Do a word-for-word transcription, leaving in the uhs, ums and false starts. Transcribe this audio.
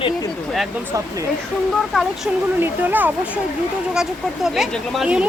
কিন্তু একদম সফট। এই সুন্দর কালেকশনগুলো নিতে হলে অবশ্যই দ্রুত যোগাযোগ করতে হবে। যেগুলো।